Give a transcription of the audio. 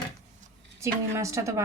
চিংড়ি মাছটা তো।